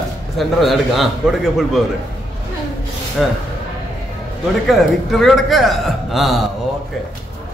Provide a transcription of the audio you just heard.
Centre എടുക്ക. ആ കൊടുക്ക, ഫുൾ പവർ. ആ കൊടുക്ക, വിക്ടറി കൊടുക്ക. ആ ഓക്കെ.